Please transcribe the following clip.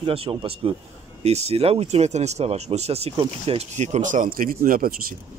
Parce que, et c'est là où ils te mettent en esclavage. Bon, c'est assez compliqué à expliquer comme ça, très vite, il n'y a pas de souci.